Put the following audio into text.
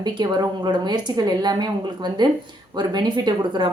நம்பிக்கை வரும். உங்களோட முயற்சிகள் எல்லாமே உங்களுக்கு வந்து ஒரு பெனிஃபிட்டை கொடுக்குற.